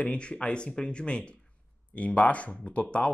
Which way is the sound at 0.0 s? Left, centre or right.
Left.